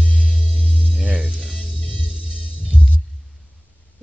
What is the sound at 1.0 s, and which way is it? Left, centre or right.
Music, right.